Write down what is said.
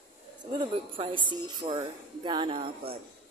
It's a little bit pricey for Ghana, but